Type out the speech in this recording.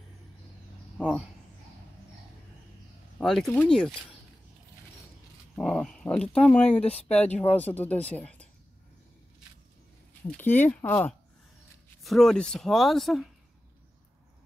Ó. Olha que bonito. Ó, olha o tamanho desse pé de rosa do deserto. Aqui, ó, flores rosa.